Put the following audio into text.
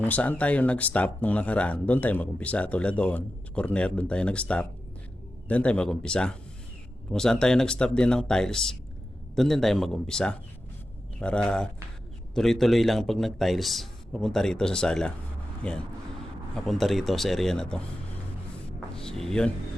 Kung saan tayo nag-stop nung nakaraan, doon tayo mag-umpisa. Tulad doon, corner, doon tayo nag-stop, doon tayo mag-umpisa. Kung saan tayo nag-stop din ng tiles, doon din tayo mag-umpisa. Para tuloy-tuloy lang pag nag-tiles, papunta rito sa sala. Yan. Papunta rito sa area na to. So, yun.